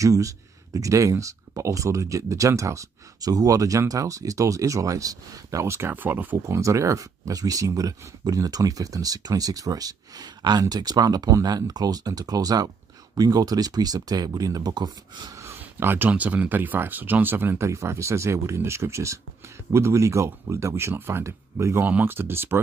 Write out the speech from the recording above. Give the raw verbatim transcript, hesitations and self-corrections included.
Jews, the Judeans, but also the, the Gentiles. So who are the Gentiles? It's those Israelites that were scattered throughout the four corners of the earth, as we seen with the, within the twenty-fifth and the twenty-sixth verse. And to expound upon that and close and to close out, we can go to this precept here within the book of uh, John seven and thirty-five. So John seven and thirty-five, it says here within the scriptures, whither will he go that we shall not find him? Will he go amongst the dispersed?